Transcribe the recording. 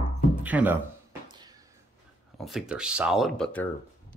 Kind of, I don't think they're solid, but they're